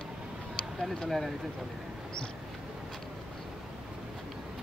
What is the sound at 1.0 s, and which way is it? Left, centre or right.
Speech, centre.